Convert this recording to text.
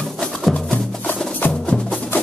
(no speech)